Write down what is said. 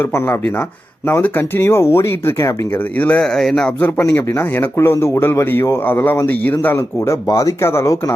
பண்ணலாம் அப்படின்னா, நான் வந்து கண்டினியூவாக ஓடிக்கிட்டு இருக்கேன் அப்படிங்கிறது. இதில் என்ன அப்சர்வ் பண்ணீங்க அப்படின்னா, எனக்குள்ளே வந்து உடல் வலியோ அதெல்லாம் வந்து இருந்தாலும் கூட பாதிக்காத அளவுக்கு நான்.